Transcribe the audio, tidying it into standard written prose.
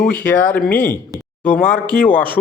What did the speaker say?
Hear me? তোমার কি অসুখ?